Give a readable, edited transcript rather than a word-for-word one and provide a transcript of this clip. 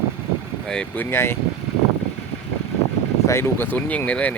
ไอ้ปืนใหญ่ ใส่ลูกกระสุนยิงได้เลย